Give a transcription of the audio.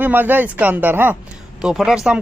भी मजा है इसका अंदर। हाँ, तो फटाफट से हम।